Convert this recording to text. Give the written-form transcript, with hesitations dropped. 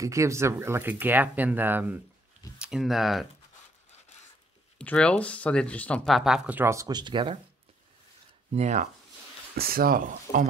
It gives like a gap in the drills so they just don't pop off because they're all squished together. Now, so, oh.